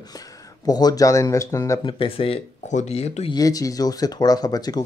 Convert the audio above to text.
बहुत ज़्यादा इन्वेस्टर ने अपने पैसे खो दिए। तो ये चीज़ों से थोड़ा सा बचे, क्योंकि।